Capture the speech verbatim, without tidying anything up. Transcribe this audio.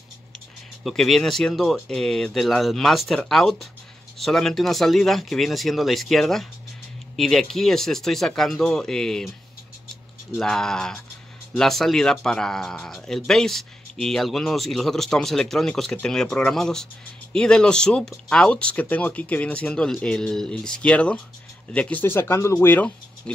Lo que viene siendo eh, de la master out, solamente una salida que viene siendo la izquierda. Y de aquí es, estoy sacando eh, la, la salida para el bass y algunos y los otros toms electrónicos que tengo ya programados. Y de los sub outs que tengo aquí, que viene siendo el, el, el izquierdo, de aquí estoy sacando el güiro.